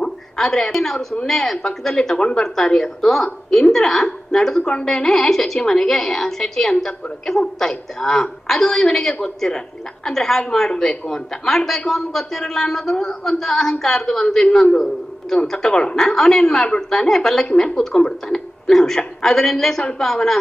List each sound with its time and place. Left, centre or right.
0.0 s a sound: centre
1.2 s a woman's voice: centre
17.5 s a woman's voice: left